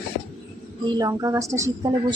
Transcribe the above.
এই লঙ্কা গাছটা শীতকালে।